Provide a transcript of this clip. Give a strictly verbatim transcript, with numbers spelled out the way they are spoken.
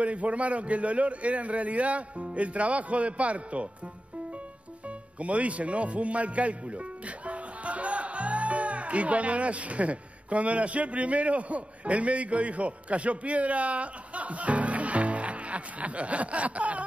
Le informaron que el dolor era en realidad el trabajo de parto. Como dicen, ¿no? Fue un mal cálculo. Y cuando nació, cuando nació el primero, el médico dijo, cayó piedra.